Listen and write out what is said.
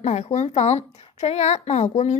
买婚房。诚然，马国明。